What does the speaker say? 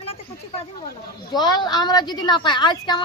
জল আমরা যদি না পাই আজকে।